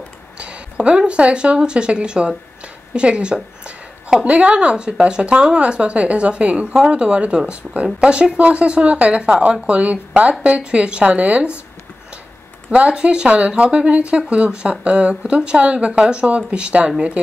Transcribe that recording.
خب، ببینیم selection مون چه شکلی شد. این شکلی شد. خب، نگران نباشید بچه، تمام قسمت های اضافه این کار رو دوباره درست می‌کنیم. با شیفت ماوستون رو غیر فعال کنید، بعد برید توی channels و توی channel ها ببینید که کدوم channel به کار شما بیشتر میاد.